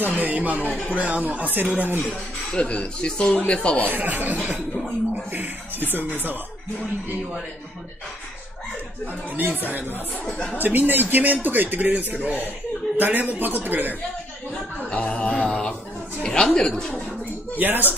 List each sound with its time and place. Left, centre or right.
0.0 s speech: right
2.6 s speech: left
3.9 s speech: right
4.4 s a sound: centre
5.3 s speech: right
9.3 s speech: right
10.3 s speech: left
10.6 s speech: right
14.9 s mantra: left
16.2 s a woman's voice: centre
17.6 s speech: right